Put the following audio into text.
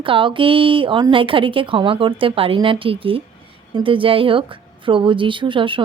কাউকেই অন্যায়কারীকে ক্ষমা করতে পারি না ঠিকই, কিন্তু যাই হোক, প্রভু যিশু সবসময়।